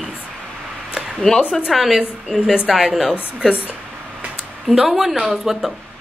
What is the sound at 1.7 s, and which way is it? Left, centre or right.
A woman's voice, centre.